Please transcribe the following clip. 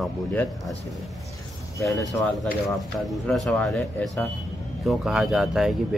मकबूलियत हासिल है। पहले सवाल का जवाब था। दूसरा सवाल है, ऐसा क्यों कहा जाता है कि?